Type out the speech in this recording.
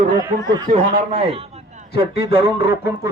रोखून कुस्ती होणार नाही. चड्डी धरून रोखून.